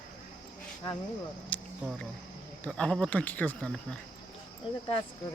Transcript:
আমি বড়। বড়। তো আপা বর্তমানে কী কাজ করেন আপনার? এই যে কাজ করে।